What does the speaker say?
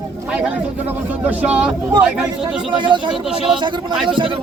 পাইখালি 14 double 1400, পাইখালি 1400, 1400, 1400।